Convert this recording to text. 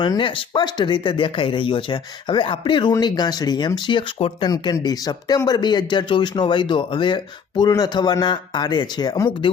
સ્પષ્ટ રીતે દેખાઈ રહ્યો છે. હવે આપણી રૂની ગાંસડી MCX cotton candy September 2024નો વાયદો હવે પૂર્ણ થવાના આરે છે. અમુક દિવસ.